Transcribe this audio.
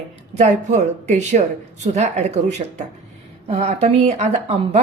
जायफळ, केशर सुद्धा ॲड करू शकता. आता मी आज आंबा.